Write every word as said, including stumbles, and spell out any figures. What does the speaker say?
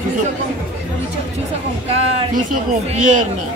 Chuzo con, chuzo con carne. Chuzo con pierna.